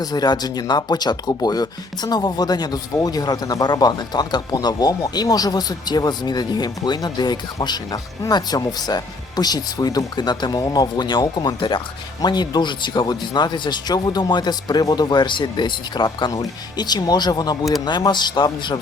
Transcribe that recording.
Заряджені на початку бою. Це нововведення дозволить грати на барабанних танках по-новому і, можливо, суттєво змінить геймплей на деяких машинах. На цьому все. Пишіть свої думки на тему оновлення у коментарях. Мені дуже цікаво дізнатися, що ви думаєте з приводу версії 10.0 і чи може вона буде наймасштабнішим.